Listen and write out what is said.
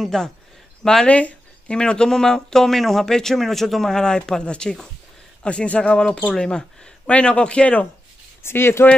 ¿Vale? Y me lo tomo más, todo menos a pecho y me lo echo todo más a la espalda, chicos. Así se acaban los problemas. Bueno, que os quiero. Sí, esto es.